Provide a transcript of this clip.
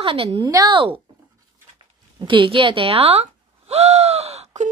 하면 no! 이렇게 얘기해야 돼요.